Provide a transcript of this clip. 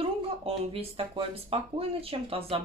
Друга, он весь такой обеспокоенный, чем-то озабоченный.